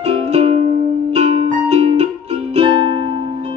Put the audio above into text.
(no speech)